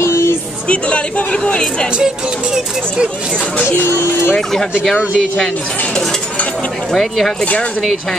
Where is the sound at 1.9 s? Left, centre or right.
Centre.